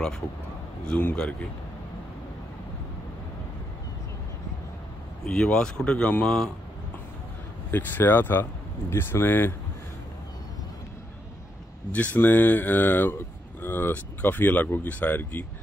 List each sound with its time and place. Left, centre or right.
0.8 s a man's voice: left
5.2 s speech: centre
7.7 s speech: left
11.9 s speech: left